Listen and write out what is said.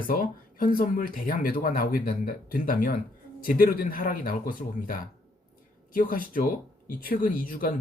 현선물 대량 매도가 나오게 된다면 제대로 된 하락이 나올 것으로 봅니다. 기억하시죠? 이 최근 2주간